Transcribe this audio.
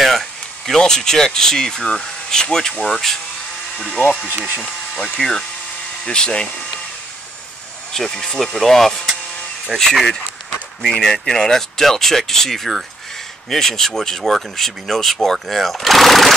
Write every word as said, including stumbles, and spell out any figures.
Now, you can also check to see if your switch works for the off position, like here, this thing. So if you flip it off, that should mean that, you know, that's, that'll check to see if your ignition switch is working. There should be no spark now.